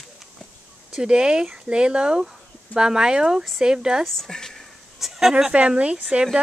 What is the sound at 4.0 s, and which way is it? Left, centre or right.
Speech, centre.